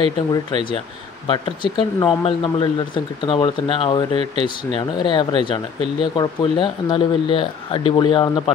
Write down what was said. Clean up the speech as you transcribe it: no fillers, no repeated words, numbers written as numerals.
Item കൂടി try ചെയ്യാം. Butter chicken normal നമ്മളെല്ലായിടത്തും കിട്ടുന്ന പോലെ തന്നെ ആ ഒരു ടേസ്റ്റ് തന്നെയാണ്, ഒരു ആവറേജാണ്, വലിയ കുഴപ്പമില്ല, എന്നാലും വലിയ അടിപൊളിയാണെന്ന്.